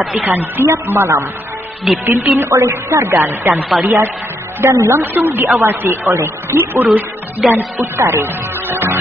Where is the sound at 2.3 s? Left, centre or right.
Right.